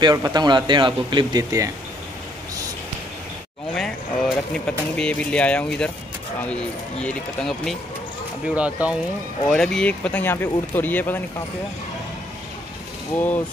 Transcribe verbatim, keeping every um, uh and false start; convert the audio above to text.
और पतंग उड़ाते हैं और आपको क्लिप देते हैं गाँव में। और अपनी पतंग भी ये भी ले आया हूँ इधर, अभी ये रही पतंग अपनी, अभी उड़ाता हूँ। और अभी एक पतंग यहाँ पे उड़ तो रही है, पता नहीं कहाँ पे है वो।